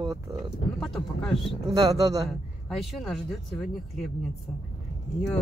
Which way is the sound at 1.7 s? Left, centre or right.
Centre.